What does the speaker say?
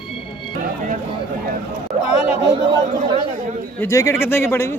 ये जैकेट कितने की पड़ेगी?